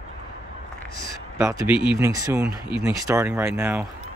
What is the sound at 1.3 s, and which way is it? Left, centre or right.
Speech, centre.